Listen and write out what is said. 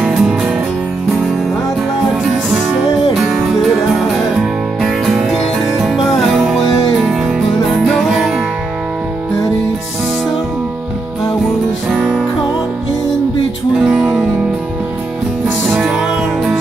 I'd like to say that I did it my way, but I know that it's so. I was caught in between the stars.